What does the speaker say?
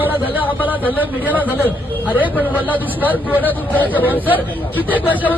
झालं, आम्हाला झालं, मीडियाला झालं. अरे पण वल्ला दुष्काळ, कोरडा दुष्काळाचे बाउन्सर कित्येक वर्षापासून.